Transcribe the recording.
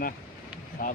Na.